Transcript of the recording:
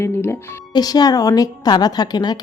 নিলে এসে আর অনেক তাড়া থাকে না।